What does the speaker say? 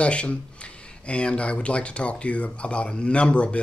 Session, and I would like to talk to you about a number of bills.